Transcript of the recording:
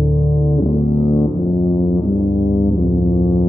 (no speech)